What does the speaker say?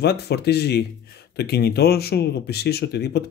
Watt φορτίζει το κινητό σου, το PC σου, οτιδήποτε.